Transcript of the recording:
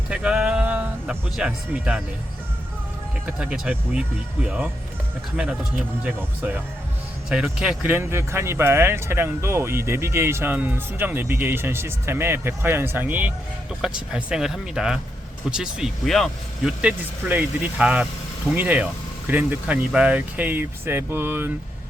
상태가 나쁘지 않습니다. 네. 깨끗하게 잘 보이고 있고요. 카메라도 전혀 문제가 없어요. 자, 이렇게 그랜드 카니발 차량도 이 내비게이션, 순정 내비게이션 시스템의 백화 현상이 똑같이 발생을 합니다. 고칠 수 있고요. 요때 디스플레이들이 다 동일해요. 그랜드 카니발, K7,